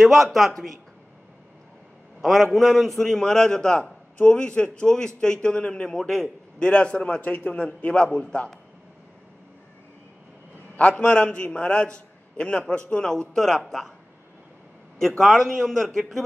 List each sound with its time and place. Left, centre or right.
0.0 s speech: centre
2.2 s a man's voice: centre
6.7 s a man's voice: left
10.8 s a man's voice: centre
15.0 s speech: centre